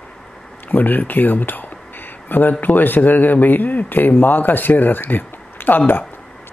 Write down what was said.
बोले क्या बताओ। मैं कहा तू ऐसे करके भाई तेरी माँ का सिर रख ले आधा।